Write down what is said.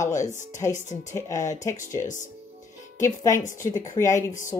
Colors, taste and textures. Give thanks to the creative source.